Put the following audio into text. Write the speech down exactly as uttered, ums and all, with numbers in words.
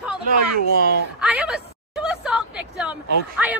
Call the cops. No, you won't. I am a sexual assault victim. Okay. I am.